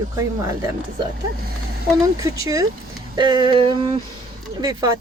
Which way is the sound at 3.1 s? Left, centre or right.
Centre.